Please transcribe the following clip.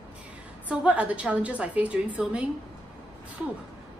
So what are the challenges I faced during filming? Phew.